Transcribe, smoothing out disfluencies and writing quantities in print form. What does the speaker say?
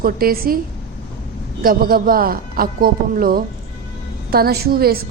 కొట్టేసి గబగబా ఆ కోపంలో తన షూ వేసుకు.